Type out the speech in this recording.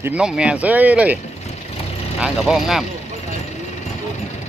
กินนมแม่เสยเลย หางกับพ่องาม